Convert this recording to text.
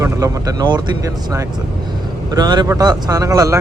ഉണ്ടല്ലോ, മറ്റേ north Indian snacks, ഒരുമാതിരിപ്പെട്ട സാധനങ്ങളെല്ലാം.